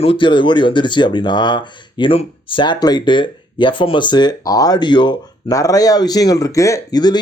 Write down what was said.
160 கோடி வந்துடுச்சு அப்படின்னா இன்னும் satellite, FMS, audio நிறையா விஷயங்கள் இருக்குது. இதுலேயும்.